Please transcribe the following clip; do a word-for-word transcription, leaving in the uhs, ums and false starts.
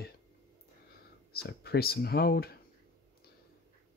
So press and hold.